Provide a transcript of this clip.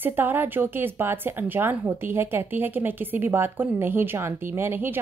सितारा जो कि इस बात से अनजान होती है कहती है कि मैं किसी भी बात को नहीं जानती, मैं नहीं।